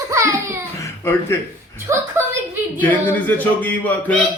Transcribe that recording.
Hayır. Okay. Çok komik video. Kendinize çok iyi bakın.